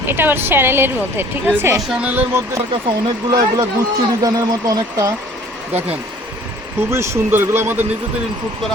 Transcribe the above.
এটা আবার শ্যানেলের মধ্যে, ঠিক আছে? চ্যানেলের মধ্যে আমার কাছে অনেকগুলো, এগুলো গুচ্ছি ডিজাইনের মতো অনেকটা দেখেন, খুবই সুন্দর। এগুলো আমাদের নিজেদের ইনপুট করা।